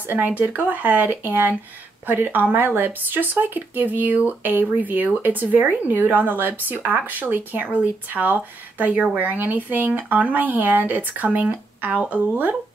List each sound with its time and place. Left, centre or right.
0.1 s speech: right